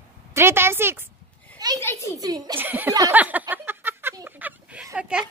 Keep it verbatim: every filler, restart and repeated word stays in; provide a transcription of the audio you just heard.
Three times six. Eight, eighteen. Okay.